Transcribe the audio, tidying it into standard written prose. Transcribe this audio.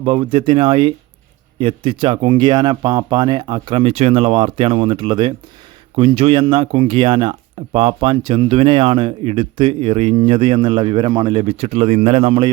ദൗത്യത്തിനായി എത്തിച്ച കുങ്കിയാന പാപ്പാനെ ആക്രമിച്ചു എന്നുള്ള വാർത്തയാണ് വന്നിട്ടുള്ളത്. കുഞ്ചു എന്ന കുങ്കിയാന പാപ്പാൻ ചന്തുവിനെയാണ് എടുത്ത് എറിഞ്ഞത് എന്നുള്ള വിവരമാണ് ലഭിച്ചിട്ടുള്ളത്. ഇന്നലെ നമ്മൾ ഈ